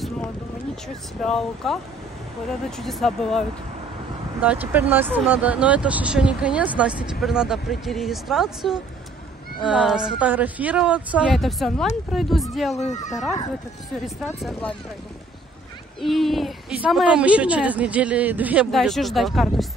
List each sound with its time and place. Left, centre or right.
1.2 s speech: centre
2.8 s speech: centre
12.7 s speech: left
14.0 s speech: centre
16.0 s speech: centre